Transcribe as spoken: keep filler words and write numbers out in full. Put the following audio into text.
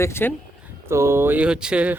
দেখছেন তো এই হচ্ছে।